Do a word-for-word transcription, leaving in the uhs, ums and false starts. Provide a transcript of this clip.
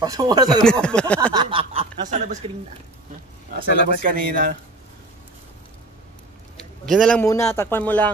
Pasok mo na sa loob. Nasa labas kanina. Nasa labas kanina. Diyan na lang muna, takpan mo lang.